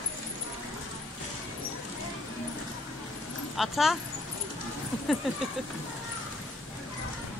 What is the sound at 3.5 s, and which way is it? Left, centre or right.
Speech, centre.